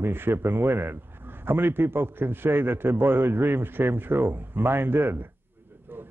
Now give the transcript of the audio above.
Championship and win it. How many people can say that their boyhood dreams came true? Mine did.